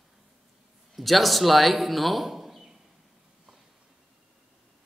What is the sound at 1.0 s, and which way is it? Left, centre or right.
A man's voice, centre.